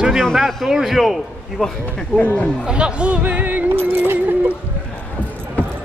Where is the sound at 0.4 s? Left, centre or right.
Centre.